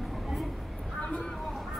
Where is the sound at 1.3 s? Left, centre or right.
Centre.